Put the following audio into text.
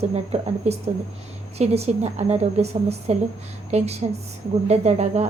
అనిపిస్తుంది. చిన్న చిన్న అనారోగ్య సమస్యలు, టెన్షన్స్, గుండె దడగా.